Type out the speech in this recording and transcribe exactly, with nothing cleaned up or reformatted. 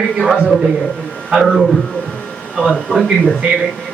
வாசருடைய அருளோடு அவர் கொடுக்கின்ற செயலை.